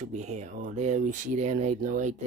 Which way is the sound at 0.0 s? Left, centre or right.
Right.